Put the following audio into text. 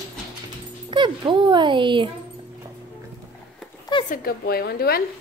Good boy. That's a good boy, Wandoan.